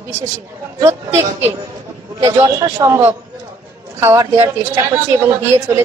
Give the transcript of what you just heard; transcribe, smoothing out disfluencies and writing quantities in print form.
বিশেষে প্রত্যেককে যথাসম্ভব খাবার দেওয়ার চেষ্টা করছি এবং দিয়ে চলে।